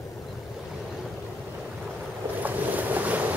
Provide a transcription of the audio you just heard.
(no speech)